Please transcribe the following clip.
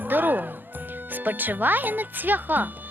Дорогу. Спочиває на цвяхах.